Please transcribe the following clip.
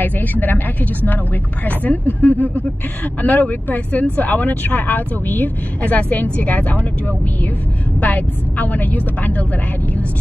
That I'm actually just not a wig person. I'm not a wig person, so I want to try out a weave. As I was saying to you guys, I want to do a weave, but I want to use the bundle that I had used.